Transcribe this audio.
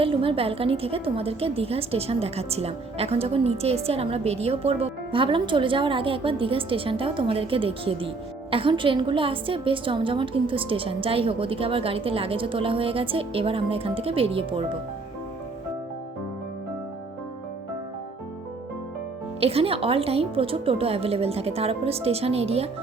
রুমের ব্যালকনি থেকে তোমাদেরকে দীঘা স্টেশন দেখাচ্ছিলাম। এখন যখন নিচে এসেছি আর আমরা বেরিয়েও পড়বো, ভাবলাম চলে যাওয়ার আগে একবার দীঘা স্টেশনটাও তোমাদেরকে দেখিয়ে দিই। এখন ট্রেনগুলো আসছে, বেশ জমজমাট কিন্তু স্টেশন। যাই হোক, ওদিকে আবার গাড়িতে লাগেজও তোলা হয়ে গেছে। এবার আমরা এখান থেকে বেরিয়ে পড়ব। এখানে অল টাইম প্রচুর টোটো অ্যাভেলেবেল থাকে, তার উপরে স্টেশন এরিয়া।